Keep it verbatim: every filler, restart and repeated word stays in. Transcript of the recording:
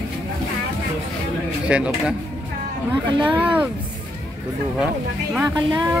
Send off na. Mga kalabs. Tudo ha? Mga kalabs.